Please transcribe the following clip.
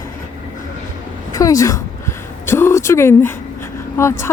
편의점 저쪽에 있네. 아, 차.